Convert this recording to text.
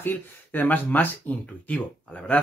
Y además más intuitivo, a la verdad.